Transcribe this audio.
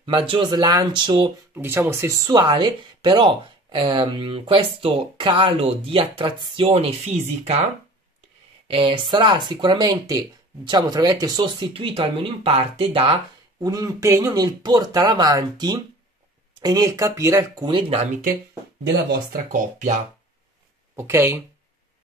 Maggior slancio, diciamo, sessuale, però questo calo di attrazione fisica sarà sicuramente, diciamo, tra virgolette, sostituito almeno in parte da un impegno nel portare avanti e nel capire alcune dinamiche della vostra coppia, ok?